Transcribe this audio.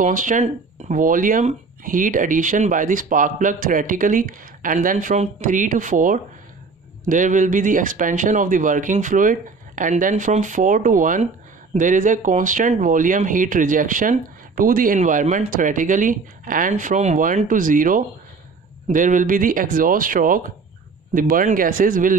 Constant volume heat addition by the spark plug theoretically, and then from 3 to 4 there will be the expansion of the working fluid, and then from 4 to 1 there is a constant volume heat rejection to the environment theoretically, and from 1 to 0 there will be the exhaust stroke, the burnt gases will